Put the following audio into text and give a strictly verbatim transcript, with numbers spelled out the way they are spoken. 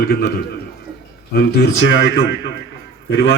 നൽകുന്നത്. അത് തീർച്ചയായിട്ടും കരുവാ.